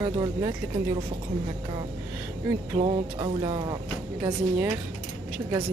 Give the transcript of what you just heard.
هادو البنات اللي كنديروا فوقهم هكا une plante اولا gazinière، ماشي.